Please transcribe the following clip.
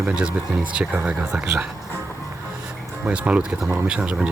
Będzie zbytnio nic ciekawego, także. Bo jest malutkie to molo, myślałem, że będzie.